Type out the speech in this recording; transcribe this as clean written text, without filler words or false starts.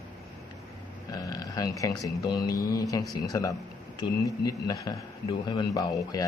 ห่างแข้งสิงตรงนี้แข้งสิงสลับจุนนิดๆนะฮะดูให้มันเบาพยา